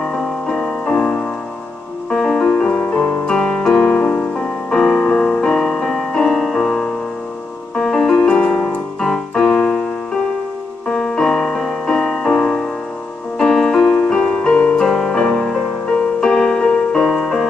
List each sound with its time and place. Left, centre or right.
0.0 s music: centre
0.8 s music: centre
3.3 s piano: centre
5.0 s music: centre
7.7 s keyboard: centre
9.6 s keyboard: left
10.9 s music: centre
14.8 s music: centre
17.0 s music: centre